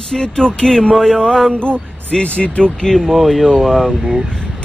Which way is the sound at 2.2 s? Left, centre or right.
Left.